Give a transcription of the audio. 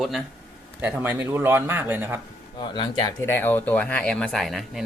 นะ แต่ทำไมไม่รู้ร้อนมากเลยนะครับ ก็หลังจากที่ได้เอาตัว 5 แอมป์มาใส่นะ